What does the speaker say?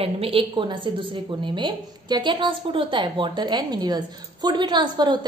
में एक कोना से दूसरे कोने में क्या क्या ट्रांसपोर्ट होता है? Water and minerals. Food भी ट्रांसफर होता।